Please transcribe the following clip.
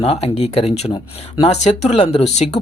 అంగీకరించును. నా శత్రులందరూ సిగ్గు.